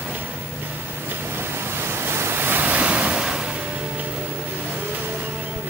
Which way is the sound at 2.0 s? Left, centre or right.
Right.